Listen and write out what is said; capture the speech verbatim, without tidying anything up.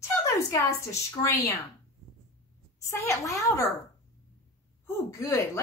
Tell those guys to scram. Say it louder. Oh, good.